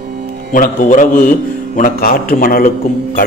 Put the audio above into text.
உனக்கு உறவு உனக்கு ஆற்று மணலுக்கும்.